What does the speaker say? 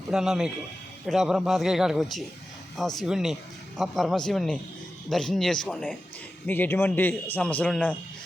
ఎప్పుడన్నా మీకు పిఠాపురం పాదగయ కాడికి వచ్చి ఆ శివుణ్ణి, ఆ పరమశివుణ్ణి దర్శనం చేసుకోండి. మీకు ఎటువంటి సమస్యలున్నా.